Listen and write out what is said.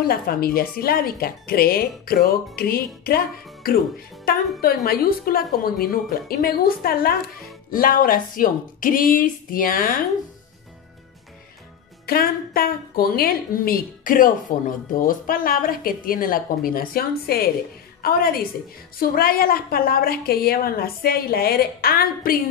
La familia silábica, cre, cro, cri, cra, cru, tanto en mayúscula como en minúscula. Y me gusta la oración. Cristian canta con el micrófono. Dos palabras que tienen la combinación CR. Ahora dice, subraya las palabras que llevan la C y la R al principio.